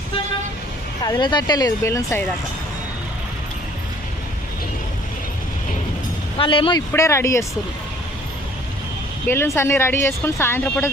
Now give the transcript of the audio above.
కదిలేటట్టే లేదు బెలూన్స్ అయ్యేదాకా. వాళ్ళేమో ఇప్పుడే రెడీ చేస్తున్నారు. బెలూన్స్ అన్నీ రెడీ చేసుకుని సాయంత్రం పూట.